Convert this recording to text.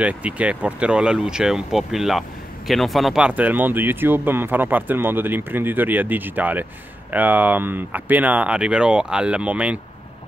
Che porterò alla luce un po' più in là, che non fanno parte del mondo YouTube, ma fanno parte del mondo dell'imprenditoria digitale. Appena arriverò al momento.